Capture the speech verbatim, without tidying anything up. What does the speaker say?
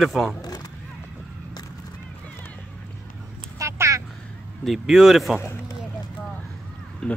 Beautiful. Tata. The beautiful. Beautiful.